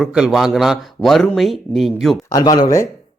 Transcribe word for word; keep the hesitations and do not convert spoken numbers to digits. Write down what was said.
பொருட்கள் வாங்கினா வறுமை நீங்கும். அன்பானவர்களே.